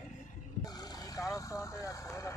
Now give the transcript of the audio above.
ఈ కారు వస్తా ఉంటే.